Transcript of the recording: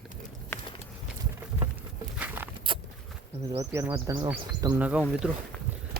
મિત્રો, અત્યારમાં તમને કહું મિત્રો.